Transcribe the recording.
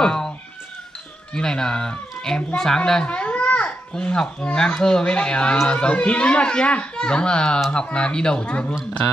Như này là em cũng sáng đây, cũng học ngang cơ với lại giống là học là đi đầu của trường luôn.